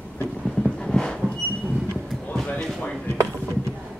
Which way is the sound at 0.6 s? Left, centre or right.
Centre.